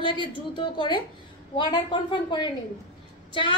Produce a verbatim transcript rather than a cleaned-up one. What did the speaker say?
লাগে দ্রুত করে অর্ডার কনফার্ম করে নিন। চার।